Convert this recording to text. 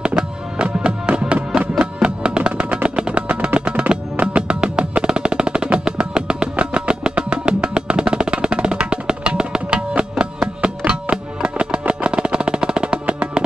(no speech)